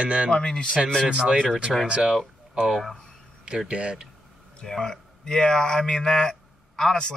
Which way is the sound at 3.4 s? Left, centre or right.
Right.